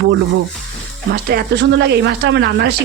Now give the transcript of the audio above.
বলবো। মাছটা এত সুন্দর লাগে, এই মাছটা আমি রান্না।